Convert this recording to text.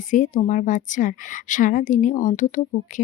যে তোমার বাচ্চার সারাদিনে অন্তত পক্ষে।